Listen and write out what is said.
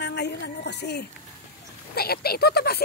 Ngayon ano kasi. Ito.